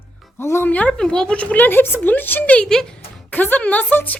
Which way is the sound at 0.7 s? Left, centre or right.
Left.